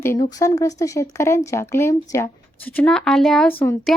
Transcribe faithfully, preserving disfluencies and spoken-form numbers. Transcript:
नुकसानग्रस्त शेतकऱ्यांच्या क्लेमच्या सूचना आल्या असून त्या.